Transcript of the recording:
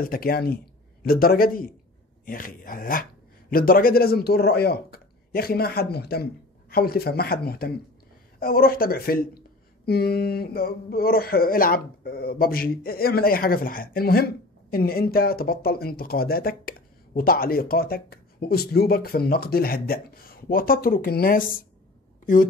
يعني للدرجة دي يا أخي؟ لا، للدرجة دي لازم تقول رأيك يا أخي؟ ما حد مهتم، حاول تفهم، ما حد مهتم. روح تابع فيلم، روح العب ببجي، اعمل اي حاجة في الحياة. المهم ان انت تبطل انتقاداتك وتعليقاتك واسلوبك في النقد الهدام، وتترك الناس.